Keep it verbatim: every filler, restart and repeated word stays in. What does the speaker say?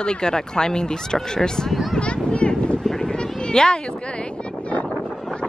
Really good at climbing these structures. Pretty good. Yeah, he's good, eh?